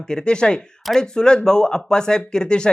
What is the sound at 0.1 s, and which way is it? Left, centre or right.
Speech, centre.